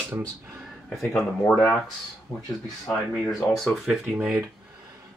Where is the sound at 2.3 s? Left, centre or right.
Left.